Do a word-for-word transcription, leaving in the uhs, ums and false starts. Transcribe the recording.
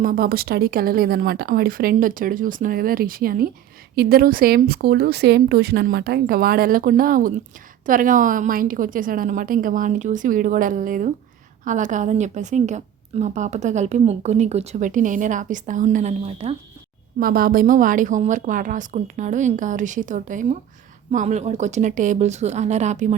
మా బాబు స్టడీకి వెళ్ళలేదనమాట. వాడి ఫ్రెండ్ వచ్చాడు, చూస్తున్నారు కదా రిషి అని. ఇద్దరు same school same tuition అనమాట. ఇంకా వాడు వెళ్ళకుండా త్వరగా మా ఇంటికి వచ్చేసాడు అనమాట. ఇంకా వాడిని చూసి వీడు కూడా వెళ్ళలేదు. అలా కాదని చెప్పేసి ఇంకా మా పాపతో కలిపి ముగ్గురిని కూర్చోబెట్టి నేనే రాపిస్తూ ఉన్నాను అనమాట. మా బాబు ఏమో వాడి హోంవర్క్ వాడు రాసుకుంటున్నాడు. ఇంకా రిషితో ఏమో మామూలు వాడికి వచ్చిన టేబుల్స్ అలా రాపి.